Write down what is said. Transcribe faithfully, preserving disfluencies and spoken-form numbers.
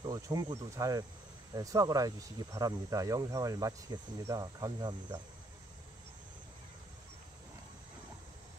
또 종구도 잘 수확을 해 주시기 바랍니다. 영상을 마치겠습니다. 감사합니다.